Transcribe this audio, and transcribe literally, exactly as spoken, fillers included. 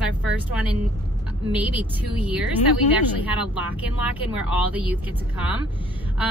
Our first one in maybe two years that we've actually had a lock-in, lock-in where all the youth get to come.